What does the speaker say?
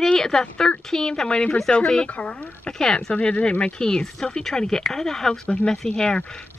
The 13th. I'm waiting for Sophie. I can't. Sophie had to take my keys. Sophie tried to get out of the house with messy hair.